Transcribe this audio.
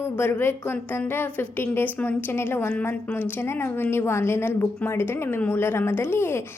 ಬರಬೇಕು ಅಂತಂದರೆ 15 ಡೇಸ್ ಮುಂಚೆನೇ ಇಲ್ಲ 1 ಮಂತ್ ಮುಂಚೆನೇ ನೀವು ಆನ್ಲೈನಲ್ಲಿ ಬುಕ್ ಮಾಡಿದರೆ ನಿಮಗೆ ಮೂಲರಾಮದಲ್ಲಿ.